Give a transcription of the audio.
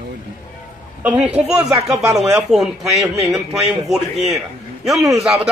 B sẽn kõ fo zakã val wã yaa fo sẽn tõe f meng n tõe n vʋd gẽega yãmb sẽn zabda.